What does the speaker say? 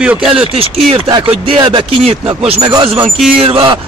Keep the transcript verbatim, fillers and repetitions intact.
Előtt is kiírták, hogy délbe kinyitnak, most meg az van kiírva,